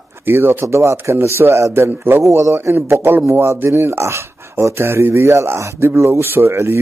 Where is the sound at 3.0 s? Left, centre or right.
Right.